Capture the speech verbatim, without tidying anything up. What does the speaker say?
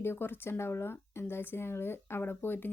Video കുറച്ചുണ്ടാവുള്ളൂ. എന്താ വെച്ചാൽ ഞങ്ങൾ അവിടെ പോയിട്ട്.